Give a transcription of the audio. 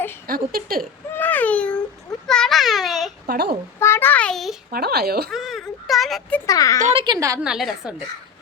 ആ കുത്തിട്ട്. പടമാണ്. പടമോ? പടമായി. പടമായോ? തുടക്കണ്ട, അത് നല്ല രസമുണ്ട്.